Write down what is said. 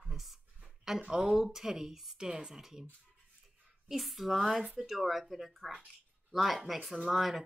An old teddy stares at him. He slides the door open a crack. Light makes a line.